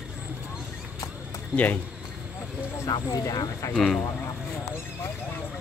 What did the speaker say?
Gì? Xong đi đào. Ừ.